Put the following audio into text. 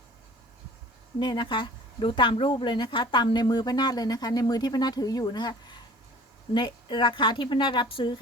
เนี่ยนะคะ ดูตามรูปเลยนะคะ ตามในมือป้านาฏเลยนะคะ ในมือที่ป้านาฏถืออยู่นะคะ ในราคาที่ป้านาฏรับซื้อ